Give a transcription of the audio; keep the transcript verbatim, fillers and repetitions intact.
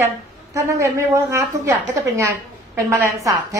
ถ้านักเรียนไม่ work hard ทุกอย่างก็จะเป็นไง เป็นแมลงสาบแท